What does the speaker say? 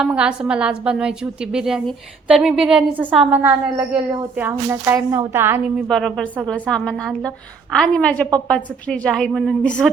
मग असं मला आज बनवायची होती बिर्याणी. तर मी बिर्याणीचं सामान आणायला गेले होते, आहोंना टाईम नव्हता आणि मी बरोबर सगळं सामान आणलं आणि माझ्या पप्पाचं फ्रीज आहे म्हणून मी स्वतः.